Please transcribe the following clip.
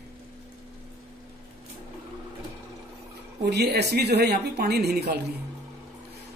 और ये एसवी जो है यहाँ पे पानी नहीं निकाल रही है।